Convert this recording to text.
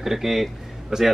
Creo que, o sea,